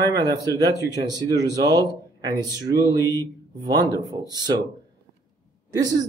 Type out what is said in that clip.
And after that you can see the result, and it's really wonderful. So this is